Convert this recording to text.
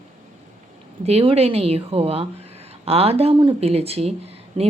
దేవుడైన యెహోవా ఆదామును పిలిచి,